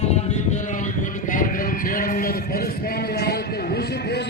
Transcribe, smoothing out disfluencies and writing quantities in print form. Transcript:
నీ పేరు ఇటువంటి కార్యక్రమం చేయడం లేదు. పరిస్వామి వారికి ఊసి.